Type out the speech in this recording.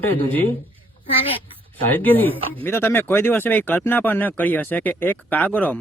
कुठे आहे तुझी? शाळेत गेली. મિત્રો, તમે કોઈ દિવસ એવી કલ્પના પણ ન કરી હશે કે એક કાગડો.